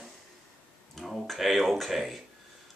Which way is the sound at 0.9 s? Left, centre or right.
Centre.